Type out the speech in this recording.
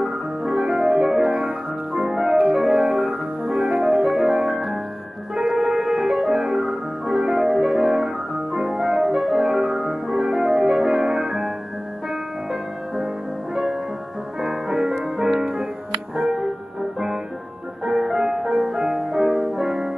(no speech)